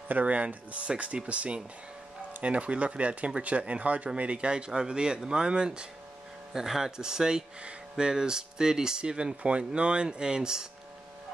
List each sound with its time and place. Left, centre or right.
0.1 s speech: right; by 10.7 s centre